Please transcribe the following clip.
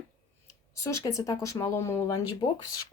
Сушки — це також малому ланчбокс.